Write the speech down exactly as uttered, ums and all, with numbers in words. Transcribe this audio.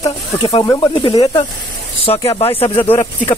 Porque faz o mesmo barulho de bileta, só que a barra estabilizadora fica